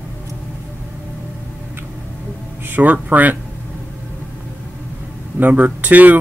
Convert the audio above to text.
Short print. Number 2.